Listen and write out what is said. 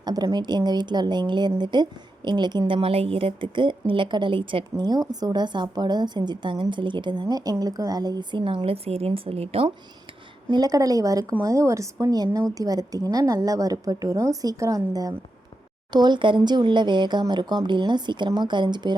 அப்புறமேட்டு எங்கள் வீட்டில் உள்ளவங்களே இருந்துட்டு எங்களுக்கு இந்த மழை ஈரத்துக்கு நிலக்கடலை சட்னியும் சூடாக சாப்பாடும் செஞ்சு தாங்கன்னு சொல்லி கேட்டிருந்தாங்க. எங்களுக்கும் வேலை ஈஸி, நாங்களும் சரின்னு சொல்லிட்டோம். நிலக்கடலை வறுக்கும் போது ஒரு ஸ்பூன் எண்ணெய் ஊற்றி வறுத்திங்கன்னா நல்லா வறுப்பட்டு வரும். சீக்கிரம் அந்த தோல் கரிஞ்சு உள்ளே வேகாமல் இருக்கும். அப்படி இல்லைன்னா சீக்கிரமாக கரிஞ்சு போயிடும்.